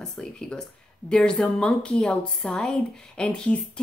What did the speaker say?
Asleep. He goes, there's a monkey outside and he's